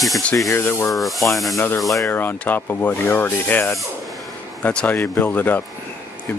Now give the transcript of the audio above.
You can see here that we're applying another layer on top of what he already had. That's how you build it up. You